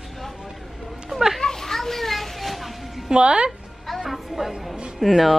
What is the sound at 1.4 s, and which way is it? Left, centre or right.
Children playing, centre.